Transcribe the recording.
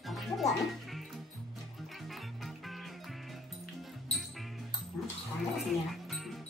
Rất giỏi nhé. Đó, rất là nhiều.